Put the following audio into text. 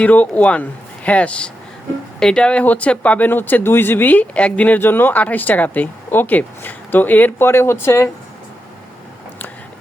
01#। এটা হচ্ছে পাবেন হচ্ছে 2 জিবি একদিনের জন্য 28 টাকাতে। ওকে, তো এরপরে হচ্ছে।